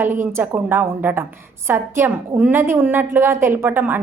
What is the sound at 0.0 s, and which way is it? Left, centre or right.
A woman's voice, right.